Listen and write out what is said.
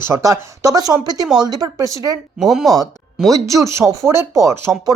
সরকার। তবে সম্প্রতি মলদ্বীপের প্রেসিডেন্ট মোহাম্মদ মুইজ্জুর সফরের পর সম্পর্ক।